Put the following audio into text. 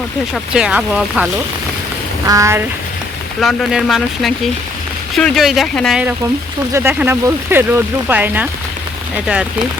মধ্যে সবচেয়ে আবহাওয়া ভালো। আর লন্ডনের মানুষ নাকি সূর্যই দেখে না, এরকম সূর্য দেখে না বলতে রোদ্রু পায় না, এটা আর কি।